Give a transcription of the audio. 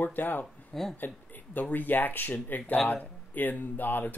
Worked out. Yeah. And the reaction it got in the auditorium.